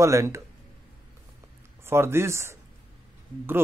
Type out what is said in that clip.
For this group.